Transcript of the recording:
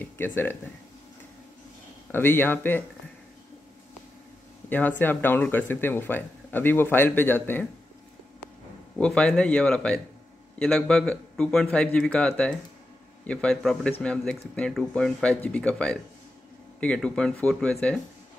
कैसे रहता है। अभी यहाँ से आप डाउनलोड कर सकते हैं वो फाइल। अभी वो फाइल पे जाते हैं, वो फाइल है ये वाला फाइल, ये लगभग 2.5 GB का आता है। ये फाइल प्रॉपर्टीज़ में आप देख सकते हैं 2.5 GB का फाइल, ठीक है, 2.42 ऐसे है।